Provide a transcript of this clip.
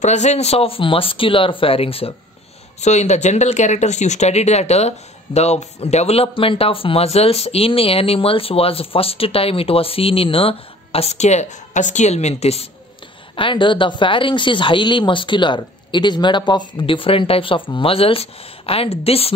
Presence of muscular pharynx. So in the general characters you studied that the development of muscles in animals was first time it was seen in Aschelminthes. And the pharynx is highly muscular. It is made up of different types of muscles, and this